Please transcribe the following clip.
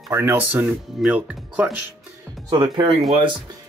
Our Nelson Milk clutch. So the pairing was